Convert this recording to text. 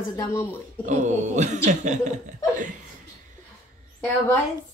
Da mamãe. Oh. É a voz.